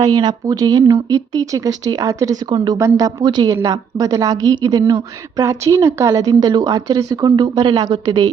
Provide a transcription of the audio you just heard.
ಪೂಜೆಯನ್ನು ಇತ್ತೀಚೆಗಷ್ಟೇ ಆಚರಿಸಿಕೊಂಡು ಬಂದ ಪೂಜೆಯಲ್ಲ, ಬದಲಾಗಿ ಇದನ್ನು ಪ್ರಾಚೀನ ಕಾಲದಿಂದಲೂ ಆಚರಿಸಿಕೊಂಡು ಬರಲಾಗುತ್ತಿದೆ.